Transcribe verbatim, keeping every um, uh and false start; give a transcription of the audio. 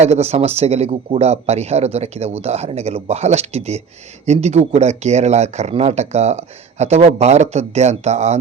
ಆಗದ ಸಮಸ್ಯೆಗಳಿಗೂ ಕೂಡ ಪರಿಹಾರ ದೊರಕಿದ ಉದಾಹರಣೆಗಳು ಬಹಳಷ್ಟಿದೆ. ಇಂದಿಗೂ ಕೂಡ ಕೇರಳ, ಕರ್ನಾಟಕ ಅಥವಾ ಭಾರತಾದ್ಯಂತ.